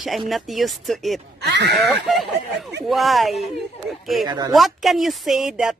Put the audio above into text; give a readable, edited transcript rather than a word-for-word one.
I'm not used to it. Why? Okay. What can you say that